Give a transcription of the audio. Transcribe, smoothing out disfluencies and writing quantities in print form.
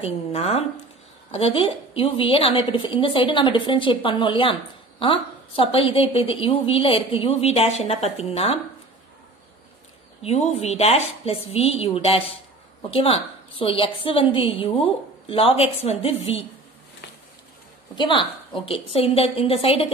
பார்த்தீங்கன்னா, அதாவது யூவியை நம்ம இப்போ இந்த சைடு நம்ம டிஃபரன்ஷியேட் பண்ணோம் இல்லையா? ஸோ அப்போ இதை இப்போ இது யூவியில் இருக்கு. யூவி டேஷ் என்ன பார்த்தீங்கன்னா uv dash plus v u dash, ஓகேவா? ஸோ எக்ஸ் வந்து you, log x வந்து வி, ஓகேவா? ஓகே, ஸோ இந்த சைடுக்கு.